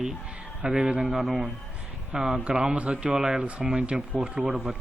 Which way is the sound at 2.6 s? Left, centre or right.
Right.